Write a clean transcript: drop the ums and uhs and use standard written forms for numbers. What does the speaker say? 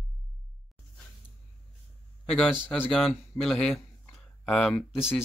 Hey guys, how's it going? Miller here. This is